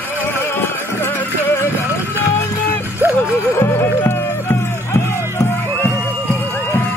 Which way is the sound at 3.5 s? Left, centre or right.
Left.